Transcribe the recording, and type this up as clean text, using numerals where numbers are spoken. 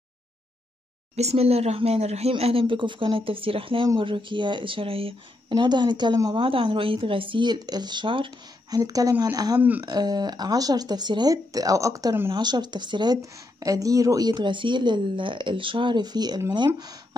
بسم الله الرحمن الرحيم. أهلا بكم في قناة تفسير أحلام والرقية الشرعية. النهاردة هنتكلم مع بعض عن رؤية غسيل الشعر. هنتكلم عن اهم 10 تفسيرات أو أكتر من 10 تفسيرات لرؤية غسيل الشعر في المنام.